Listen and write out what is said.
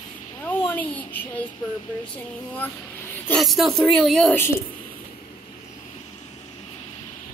I don't want to eat cheeseburgers anymore. That's not the real Yoshi.